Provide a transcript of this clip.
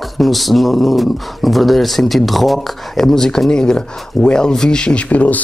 no verdadeiro sentido de rock, é música negra. O Elvis inspirou-se.